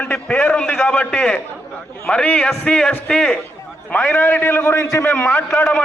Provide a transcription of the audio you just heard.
పేరుంది కాబట్టి మరీ ఎస్సీ ఎస్టీ మైనారిటీల గురించి మేము మాట్లాడమని.